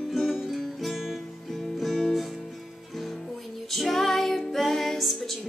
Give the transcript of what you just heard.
When you try your best but you